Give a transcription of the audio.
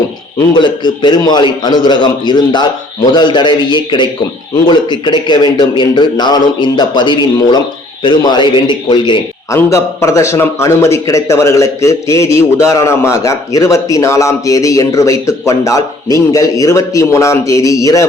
உங்களுக்கு பெருமாளின் அனுகிரகம் இருந்தால் முதல் தடவையே கிடைக்கும். உங்களுக்கு கிடைக்க வேண்டும் என்று நானும் இந்த பதிவின் மூலம் பெருமாளை வேண்டிக் கொள்கிறேன். அங்க பிரதர்சனம் அனுமதி கிடைத்தவர்களுக்கு தேதி உதாரணமாக 24ஆம் தேதி என்று வைத்துக் கொண்டால் நீங்கள் 23ஆம் தேதி இரவு.